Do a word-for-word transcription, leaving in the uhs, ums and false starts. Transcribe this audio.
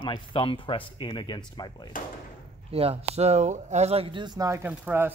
My thumb pressed in against my blade. Yeah, so as I do this now, I can press.